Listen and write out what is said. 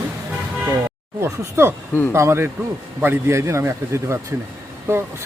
তো খুব অসুস্থ, তো আমার একটু বাড়ি দিয়ে দিন, আমি একটা যেতে পারছি না। তো।